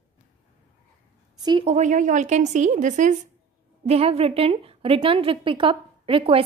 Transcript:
See over here, you all can see this is, they have written return pickup request.